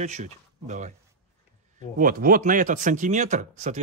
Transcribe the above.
Чуть-чуть, давай. Вот на этот сантиметр, соответственно.